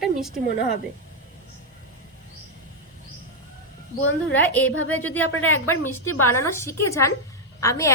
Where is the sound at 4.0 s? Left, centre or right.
Left.